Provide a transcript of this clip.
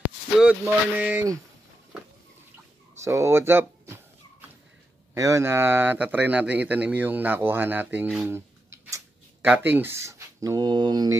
Good morning! So, what's up? Ngayon, tatry natin itanim yung nakuha nating cuttings nung.